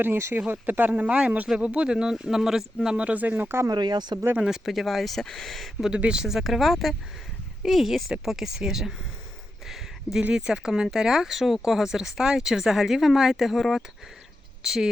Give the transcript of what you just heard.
Верніше, його тепер немає, можливо, буде, але на морозильну камеру я особливо не сподіваюся. Буду більше закривати і їсти поки свіже. Діліться в коментарях, що у кого зростає, чи взагалі ви маєте город, чи